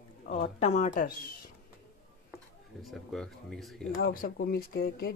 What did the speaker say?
और टमाटर। फिर सबको मिक्स किया। अब सबको मिक्स करके।